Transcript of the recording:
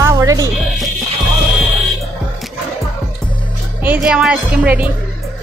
Ready. এই যে আমার ice cream ready.